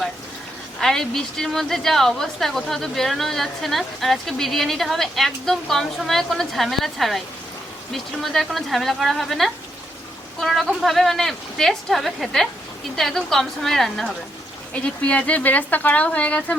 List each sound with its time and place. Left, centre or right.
0.8 s a woman's voice: centre
14.7 s speech: centre